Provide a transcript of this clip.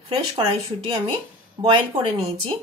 Fresh কড়াইশুঁটি আমি boil করে নিয়েছি।